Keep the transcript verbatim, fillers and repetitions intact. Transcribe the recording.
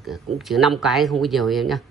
Cũng chỉ năm cái, không có nhiều em nhá.